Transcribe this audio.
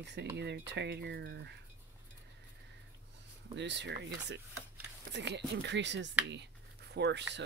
Makes it either tighter or looser. I guess I think it increases the force.